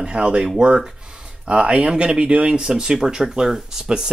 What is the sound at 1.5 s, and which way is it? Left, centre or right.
Speech, right.